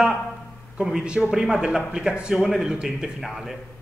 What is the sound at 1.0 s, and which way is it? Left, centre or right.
A man's voice, centre.